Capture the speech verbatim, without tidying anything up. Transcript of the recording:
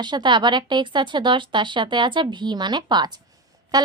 সাথে আবার একটা এক্স আছে দশ, তার সাথে আছে ভি মানে পাঁচ। তাহলে।